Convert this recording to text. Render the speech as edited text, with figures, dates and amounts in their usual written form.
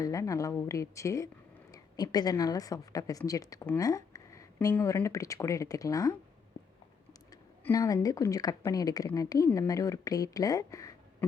நல்லா ஊறிடுச்சு. இப்போ இதை நல்லா சாஃப்டாக பிசைஞ்சு எடுத்துக்கோங்க. நீங்கள் உருண்டை பிடிச்சி கூட எடுத்துக்கலாம். நான் வந்து கொஞ்சம் கட் பண்ணி எடுக்கிறங்காட்டி இந்த மாதிரி ஒரு பிளேட்டில்.